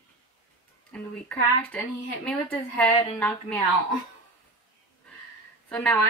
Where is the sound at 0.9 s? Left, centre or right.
Centre.